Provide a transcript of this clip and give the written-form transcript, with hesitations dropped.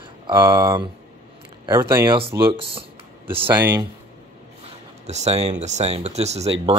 Everything else looks the same, the same, the same. But this is a brand